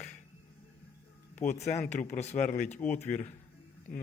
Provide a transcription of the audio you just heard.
По центру просверлить отвір.